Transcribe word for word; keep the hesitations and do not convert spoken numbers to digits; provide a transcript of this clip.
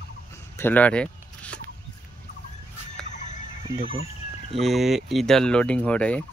Failure है। देखो ये इधर लोडिंग हो रही है।